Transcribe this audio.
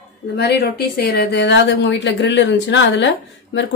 இந்த மாதிரி ரொட்டி செய்யறது ஏதாவது உங்க வீட்டில் கிரில் இருந்துச்சுன்னா அதில் இந்த மாதிரி.